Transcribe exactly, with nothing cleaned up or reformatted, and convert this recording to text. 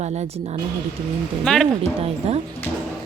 ಬಾಲಾಜಿ ನಾನು ಹೊಡಿತೀನಿ ಅಂತ ಹೇಳಿ ಹೊಡಿತಾ ಇದ್ದ.